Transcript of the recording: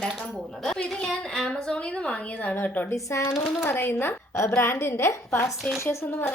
ഉണ്ടാക്കാൻ പോകുന്നത്. അപ്പോൾ ഇത് ഞാൻ ആമസോണിൽ നിന്ന് വാങ്ങിയതാണ് കേട്ടോ. ഡിസാനോ എന്ന് പറയുന്ന ബ്രാൻഡിന്റെ പാസ്റ്റേഷ്യസ് എന്ന് പറയുന്ന